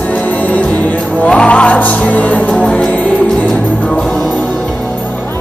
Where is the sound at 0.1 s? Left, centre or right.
Left.